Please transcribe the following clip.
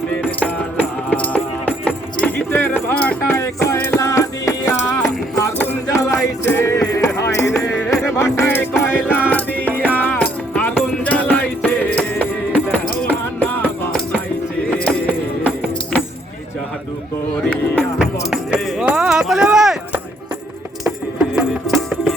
জ্বালা। ইটের ভাটায় কয়লা দিয়া আগুন জ্বালাইছে, হায় রে, ভাটায় কয়লা দিয়া আগুন জ্বালাইছে, দেওয়ানা বানাইছে। কি জাদু করিয়া বন্দে। ও, হাততালি ভাই।